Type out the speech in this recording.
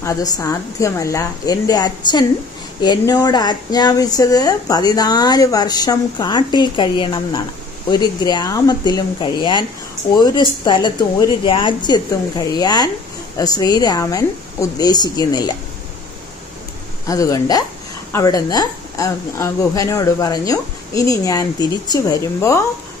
അത് സാധ്യമല്ല. എന്റെ അച്ഛൻ എന്നോട് ആജ്ഞാപിച്ചത് 14 വർഷം കാട്ടിൽ കഴിയണം എന്നാണ്. ഒരു ഗ്രാമത്തിലും കഴിയാൻ, ഒരു സ്ഥലത്തും ഒരു രാജ്യത്തും കഴിയാൻ ശ്രീരാമൻ ഉദ്ദേശിക്കുന്നില്ല. അതുകൊണ്ട് അവിടുന്ന് ഗുഹനോട് പറഞ്ഞു, ഇനി ഞാൻ തിരിച്ചു വരുമ്പോ